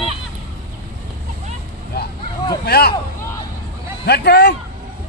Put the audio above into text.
Ya. Headbang!